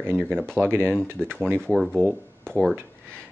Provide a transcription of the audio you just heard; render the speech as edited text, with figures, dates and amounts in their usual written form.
And you're going to plug it in to the 24 volt port.